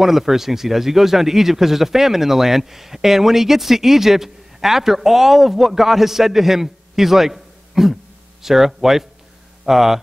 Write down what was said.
One of the first things he does, he goes down to Egypt because there's a famine in the land. And when he gets to Egypt, after all of what God has said to him, he's like, Sarah, wife,